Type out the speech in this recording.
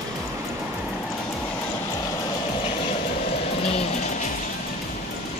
นี่